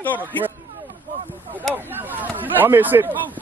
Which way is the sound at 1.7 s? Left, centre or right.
Right.